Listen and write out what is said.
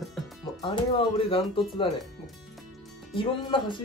もうあれは俺ダントツだね。もういろんな走